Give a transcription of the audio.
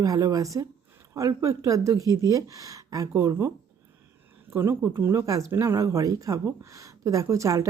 ভালোবাসে। অল্প একটু আধটু ঘি দিয়ে করব। কোনো কুটুম লোক আসবে না, আমরা ঘরেই খাবো। তো দেখো চালটা।